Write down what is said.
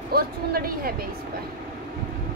और चुंदड़ी है बे इस पर।